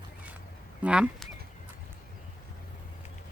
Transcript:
งาม